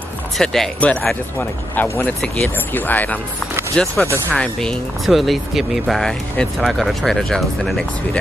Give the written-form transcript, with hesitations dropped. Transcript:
today. But I wanted to get a few items just for the time being to at least get me by until I go to Trader Joe's in the next few days.